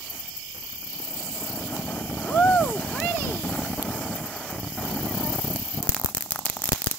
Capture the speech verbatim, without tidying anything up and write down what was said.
Woo, pretty!